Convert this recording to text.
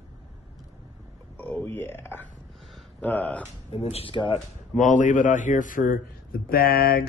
Oh yeah. And then she's got them all labeled out here for the bags.